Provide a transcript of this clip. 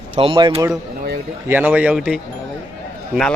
93 81 81.